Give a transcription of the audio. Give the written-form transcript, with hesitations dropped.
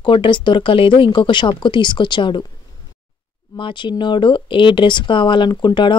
ఇంకో డ్రెస్ దొరకలేదు, ఇంకొక షాప్కు తీసుకొచ్చాడు. మా చిన్నోడు ఏ డ్రెస్ కావాలనుకుంటాడో.